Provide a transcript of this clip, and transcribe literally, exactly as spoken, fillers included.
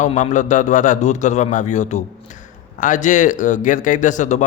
મામલતદાર દ્વારા દૂર કરવામાં આવ્યું હતું. આ જે ગેરકાયદેસર દબાણ.